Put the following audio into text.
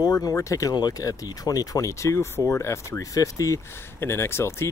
Ford, and we're taking a look at the 2022 Ford F-350 in an XLT.